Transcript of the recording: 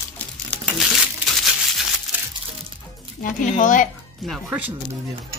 Now can you hold it? No, Christian's gonna do it.